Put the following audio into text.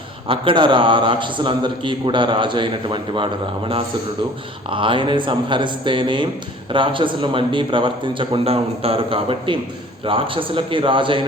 అక్కడ రాక్షసులందరికీ కూడా రాజు అయినటువంటి వాడు రావణాసురుడు. ఆయనని సంహరిస్తేనే రాక్షసులు మళ్ళీ ప్రవర్తించకుండా ఉంటారు. కాబట్టి రాక్షసులకి రాజు అయిన